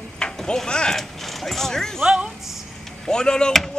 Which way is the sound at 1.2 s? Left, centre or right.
Centre.